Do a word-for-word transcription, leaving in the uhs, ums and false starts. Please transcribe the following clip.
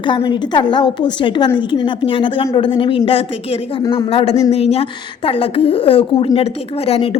എടുക്കാൻ വേണ്ടിയിട്ട് തള്ള ഓപ്പോസിറ്റായിട്ട് വന്നിരിക്കുന്നുണ്ട്. അപ്പം ഞാനത് കണ്ടോടെ തന്നെ വീണ്ടും അകത്തേക്ക് കയറി. കാരണം നമ്മളവിടെ നിന്ന് കഴിഞ്ഞാൽ തള്ളക്ക് കൂടിന്റെ അടുത്തേക്ക് വരാനായിട്ട്.